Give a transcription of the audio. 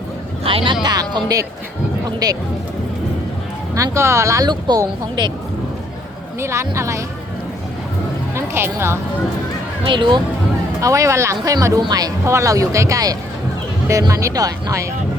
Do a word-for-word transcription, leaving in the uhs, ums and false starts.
ขายหน้ากากของเด็กของเด็ก นั่นก็ร้านลูกโป่งของเด็ก นี่ร้านอะไร น้ำแข็งเหรอ ไม่รู้ เอาไว้วันหลังค่อยมาดูใหม่ เพราะว่าเราอยู่ใกล้ๆ เดินมานิดหน่อยหน่อย